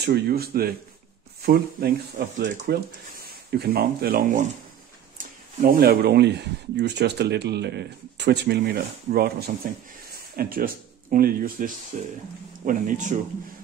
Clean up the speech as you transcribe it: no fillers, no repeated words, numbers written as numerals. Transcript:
To use the full length of the quill, you can mount the long one. Normally I would only use just a little 20mm rod or something, and just only use this when I need to.